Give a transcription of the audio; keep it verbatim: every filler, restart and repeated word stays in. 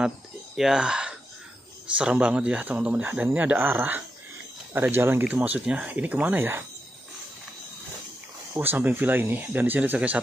Ya serem banget ya teman-teman ya. Dan ini ada arah, ada jalan gitu maksudnya. Ini kemana ya? Oh, samping villa ini. Dan di sini ada.